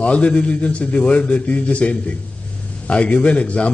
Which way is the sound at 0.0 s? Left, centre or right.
Left.